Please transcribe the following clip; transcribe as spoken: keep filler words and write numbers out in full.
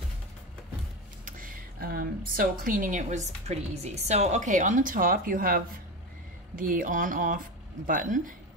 Um, so cleaning it was pretty easy. So, okay, on the top you have the on-off button.